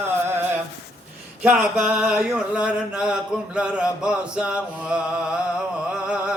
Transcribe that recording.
Kabe yollarına kumlara basam.